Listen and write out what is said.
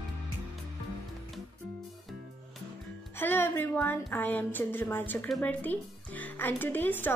Hello everyone, I am Chandrima Chakrabarti and today's